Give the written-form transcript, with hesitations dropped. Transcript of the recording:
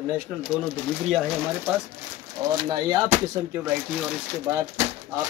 National दोनों डिलीवरियाँ हैं हमारे पास और नायाब किस्म की वैरायटी। और इसके बाद आप।